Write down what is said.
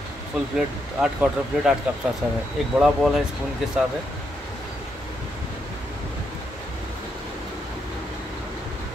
Full plate, 8 quarter plate, 8 cup saucer है। एक बड़ा बॉल है स्पून के साथ है।